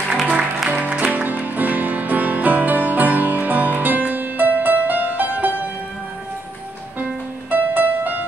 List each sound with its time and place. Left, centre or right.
0.7 s music: right
7.5 s music: right